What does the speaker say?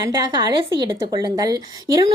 நன்றாக அலசி எடுத்துக்கொள்ளுங்கள்.